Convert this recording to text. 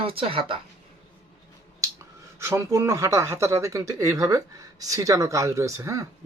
হচ্ছে হাতা, সম্পূর্ণ হাতাটাতে কিন্তু এইভাবে ছিটানো কাজ রয়েছে। হ্যাঁ,